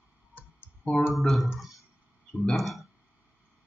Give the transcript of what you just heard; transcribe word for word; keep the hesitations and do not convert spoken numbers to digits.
Order. Sudah.